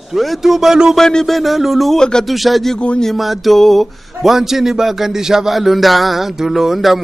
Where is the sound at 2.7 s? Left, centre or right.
Left.